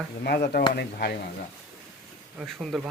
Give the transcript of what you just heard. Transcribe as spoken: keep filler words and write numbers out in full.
মাজাটাও অনেক ভারী মাজা। অনেক সুন্দর।